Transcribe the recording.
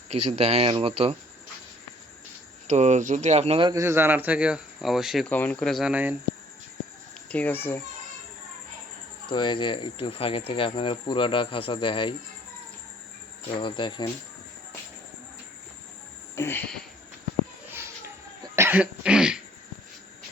কিছু দেখানোর মতো। তো যদি আপনাদের কিছু জানার থাকে অবশ্যই কমেন্ট করে জানায়েন, ঠিক আছে। তো এই যে একটু ফাঁকে থেকে আপনাদের পুরোটা খাঁচা দেখাই, তো দেখেন।